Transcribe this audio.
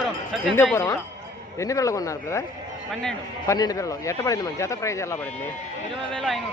హిందూపురం. ఎన్ని పిల్లలు కొన్నారు బ్రదర్? 12. 12 పిల్లలు. ఎట్ట పడింది మన జత ప్రైజ్ ఎలా పడింది? 20,500.